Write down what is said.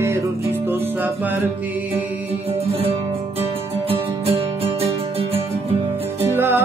Listos a partir.